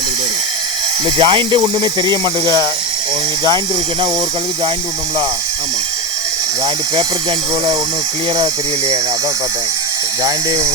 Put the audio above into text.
வந்துக்கிட்டே இருக்கும். இல்லை, ஜாயிண்ட்டே ஒன்றுமே தெரிய மாட்டேங்குது. உங்கள் ஜாயிண்ட் இருக்குன்னா ஒவ்வொரு கல்லுக்கு ஜாயிண்ட் ஒன்றும்ல. ஆமாம். Joint paper joint போல் ஒன்றும் கிளியராக தெரியலையே, நான் அதான் பார்த்தேன். ஜாயிண்ட்டே.